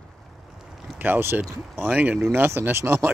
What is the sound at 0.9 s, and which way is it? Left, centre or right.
Speech, right.